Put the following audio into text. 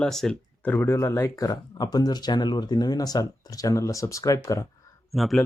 असेल तर व्हिडिओला लाईक करा. आपण जर चॅनलवरती नवीन असाल तर चॅनलला सबस्क्राईब करा आणि आपल्याला.